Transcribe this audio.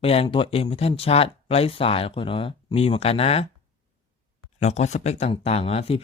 ปลงตัวเองเป็นแท่นชาร์จไร้สายทุกคนเนาะมีเหมือนกันนะ แล้วก็สเปคต่างๆนะ